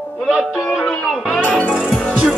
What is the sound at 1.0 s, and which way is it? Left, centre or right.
Music, centre.